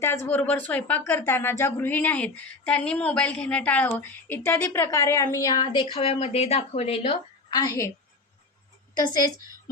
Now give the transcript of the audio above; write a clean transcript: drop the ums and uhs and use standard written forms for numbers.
त्याचबरोबर स्वयंपाक करताना ज्या गृहिणी आहेत त्यांनी मोबाईल घेणं टाळावं इत्यादी प्रकारे आम्ही या देखाव्यामध्ये दाखवलेलं आहे. तसेच.